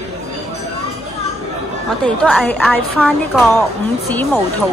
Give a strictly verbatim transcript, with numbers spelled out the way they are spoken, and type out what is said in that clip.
我哋都係嗌返呢個五指毛桃。